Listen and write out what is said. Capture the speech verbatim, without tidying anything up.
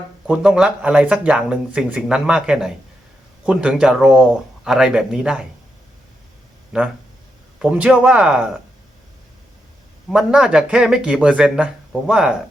คุณต้องรักอะไรสักอย่างหนึ่งสิ่งสิ่งนั้นมากแค่ไหน คุณถึงจะรออะไรแบบนี้ได้ นะ ผมเชื่อว่า มันน่าจะแค่ไม่กี่เปอร์เซ็นต์นะ ผมว่า